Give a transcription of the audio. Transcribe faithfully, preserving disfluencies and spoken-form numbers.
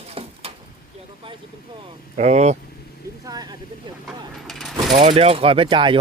เกี่ยวต่อไปสิเป็นท่อ เออ ดินทรายอาจจะเป็นเกี่ยวที่ท่อ อ๋อเดี๋ยวก่อนไปจ่ายอยู่.